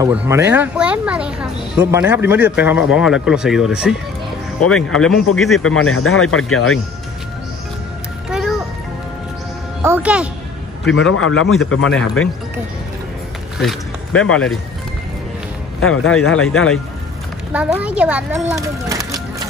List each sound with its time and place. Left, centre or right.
0.0 s speech: centre
5.6 s a man's voice: left
8.3 s music: centre
9.8 s speech: centre
11.0 s a man's voice: left
13.6 s a sound: centre
14.3 s speech: centre
15.8 s a man's voice: left
17.5 s speech: centre